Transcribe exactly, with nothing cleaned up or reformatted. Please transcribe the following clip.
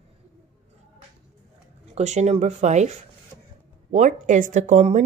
Question number five. What is the common